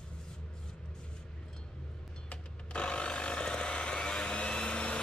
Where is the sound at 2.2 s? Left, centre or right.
Left.